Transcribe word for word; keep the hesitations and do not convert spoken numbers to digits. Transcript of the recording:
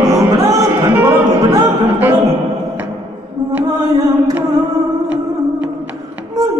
Benarkan kepalamu, benarkan kepalamu. Bayangkan.